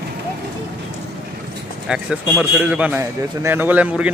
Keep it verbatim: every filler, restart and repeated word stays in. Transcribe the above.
Access को Mercedes बनाया, जैसे नैनो को लैम्बोर्गिनी।